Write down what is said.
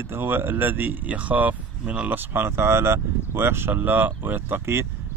هو الذي يخاف من الله سبحانه وتعالى ويخشى الله ويتقيه.